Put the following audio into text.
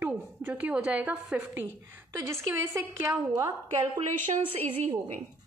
2, जो कि हो जाएगा 50। तो जिसकी वजह से क्या हुआ, कैलकुलेशंस इजी हो गई।